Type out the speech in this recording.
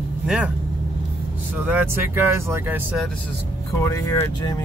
Yeah. So that's it, guys. Like I said, this is Cody here at Jamie.